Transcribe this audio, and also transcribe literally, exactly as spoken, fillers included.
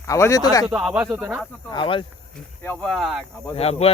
आवाज येतो काय? होतो, आवाज होतो ना. आवाज. आवाज. ह्या.